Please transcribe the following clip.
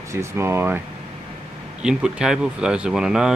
This is my input cable for those who want to know.